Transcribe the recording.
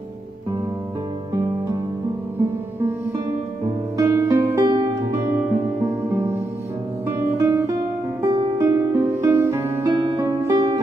(no speech)